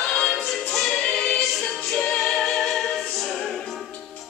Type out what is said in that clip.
To taste the desert.